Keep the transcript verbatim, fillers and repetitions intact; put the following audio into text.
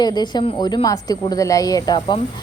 ഏകദേശം ഒരു മാസത്തിൽ കൂടുതലായി കേട്ടോ. അപ്പം.